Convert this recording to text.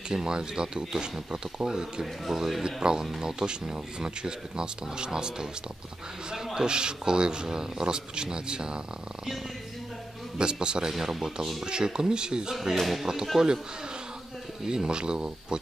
Які мають здати уточнені протоколи, які були відправлені на уточнення вночі з 15 на 16 листопада. Тож, коли вже розпочнеться безпосередня робота виборчої комісії з прийому протоколів і, можливо, потім.